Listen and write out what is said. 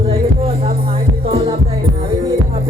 ใดที่โทรศัพท์หายติดต่อรับได้หน้าเวทีนะครับ